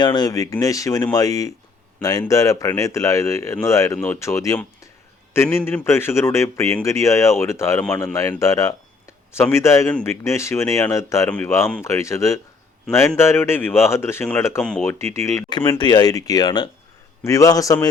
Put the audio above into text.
വിഘ്നേഷ് ശിവനുമായി നയൻതാര പ്രണയത്തിലായത് എന്നതായിരുന്നു ചോദ്യം. തെന്നിന്ത്യൻ പ്രേക്ഷകരുടെ പ്രിയങ്കരിയായ ഒരു താരമാണ് നയൻതാര. സംവിധായകൻ വിഘ്നേഷ് ശിവനെയാണ് താരം വിവാഹം കഴിച്ചത്. നയൻതാരയുടെ വിവാഹ ദൃശ്യങ്ങളടക്കം OTTയിൽ ഡോക്യുമെന്ററി ആയിരിക്കുകയാണ്. വിവാഹ സമയത്ത്.